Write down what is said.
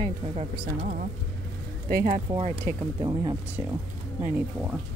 25% off. They had 4, I take them, but they only have 2. I need 4.